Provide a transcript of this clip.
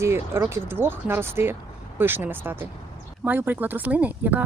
Років 2 нарости пишними стати. Маю приклад рослини, яка